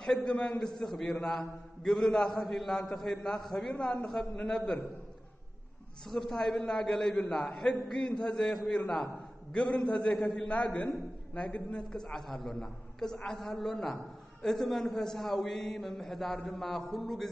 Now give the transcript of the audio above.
ሕጊ መንግስቲ ክቢርና ግብርና ከፊልና እንተኸይድና ከቢርና ንነብር፣ ስኽፍታ ይብልና ገለ ይብልና። ሕጊ እንተዘየኽቢርና ግብሪ እንተዘይከፊልና ግን ናይ ግድነት ቅፅዓት ኣሎና፣ ቅፅዓት ኣሎና። እቲ መንፈሳዊ ምምሕዳር ድማ ኩሉ ግዜ።